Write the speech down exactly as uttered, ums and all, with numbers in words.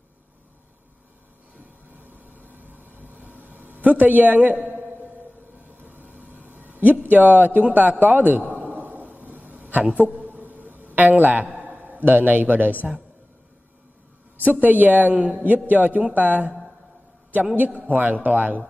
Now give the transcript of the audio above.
Phước thế gian á, giúp cho chúng ta có được hạnh phúc, an lạc đời này và đời sau. Xuất thế gian giúp cho chúng ta chấm dứt hoàn toàn.